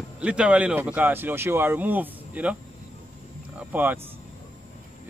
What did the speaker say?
Literally, you know, because, you know, she will remove, you know, parts.